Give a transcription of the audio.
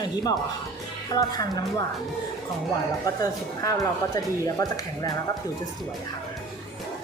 อย่างที่บอกอะค่ะ ถ้าเราทานน้ำหวานของหวานเราก็จะสุขภาพเราก็จะดีแล้วก็จะแข็งแรงแล้วก็ผิวจะสวยค่ะ